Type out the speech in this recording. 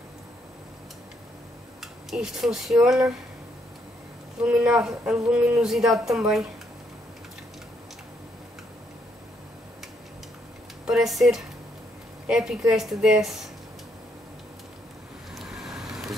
Isto funciona. A luminosidade também. Parece ser épica esta DS.